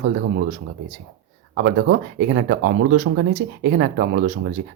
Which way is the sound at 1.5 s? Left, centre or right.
Right.